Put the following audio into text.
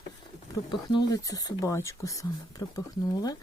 Пропихнули цю собачку саме. Пропихнули.